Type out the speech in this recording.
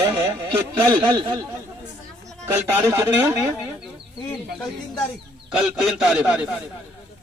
कि कल तारीख कितनी है? कल 3 तारीख। कल 3 तारीख।